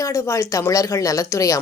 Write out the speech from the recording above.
வாழ் தமிழர்கள் நலத்துறை.